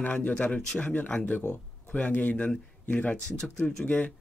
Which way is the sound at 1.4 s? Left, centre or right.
Left.